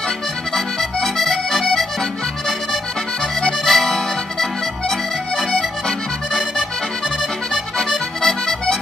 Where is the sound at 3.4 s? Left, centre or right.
Centre.